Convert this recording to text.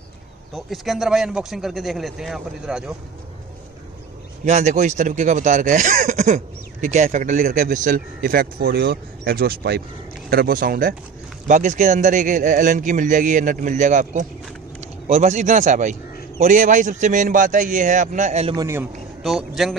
तो इसके अंदर भाई अनबॉक्सिंग करके देख लेते हैं। यहाँ पर इधर आ जाओ, यहाँ देखो इस तरीके का बता रखा है कि क्या इफेक्ट लिख रखा है, whistle effect for your exhaust pipe, turbo sound है। बाकी इसके अंदर एक एलन की मिल जाएगी, ये नट मिल जाएगा आपको, और बस इतना सा है भाई। और ये भाई सबसे मेन बात है, ये है अपना एल्यूमिनियम। तो जंग।